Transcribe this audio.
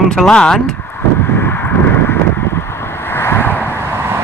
To land.